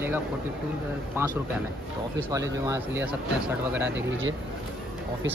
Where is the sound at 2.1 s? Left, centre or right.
Centre.